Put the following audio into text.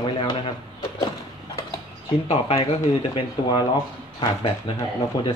ไว้แล้วนะครับ ชิ้นต่อไปก็คือจะเป็นตัวล็อกถาดแบตนะครับ เราควรจะ